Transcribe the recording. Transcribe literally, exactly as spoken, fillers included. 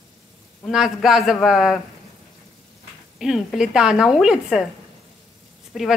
У нас газовая плита на улице с приводной.